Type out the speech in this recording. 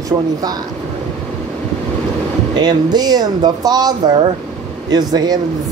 25. And then the father is the head of the